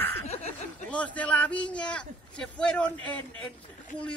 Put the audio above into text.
Los de la viña se fueron en julio.